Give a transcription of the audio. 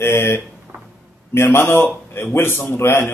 Mi hermano Wilson Reaño.